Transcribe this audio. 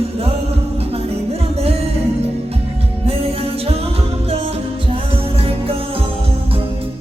더 많이 늘었네. 내가 좀 더 잘할 걸.